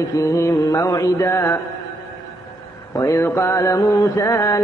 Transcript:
موعدا. وإذ قال موسى.